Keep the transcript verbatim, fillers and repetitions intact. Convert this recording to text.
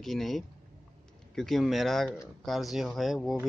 कि नहीं, क्योंकि मेरा कार जो है वो भी।